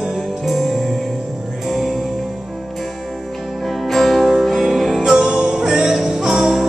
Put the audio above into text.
To the rain. Go rest.